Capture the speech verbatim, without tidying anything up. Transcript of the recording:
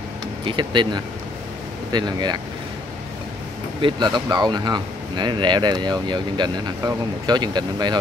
Chỉ setting nè, setting là cài đặt, speed là tốc độ nè ha. Nãy rẹo đây là vô, vô chương trình nữa nè, có, có một số chương trình bên đây thôi.